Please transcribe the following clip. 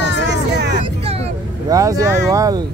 Gracias. Gracias, igual.